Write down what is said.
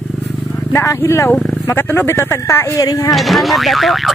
Naahilaw. Makatunog bitaw tagtae ring hangad na to.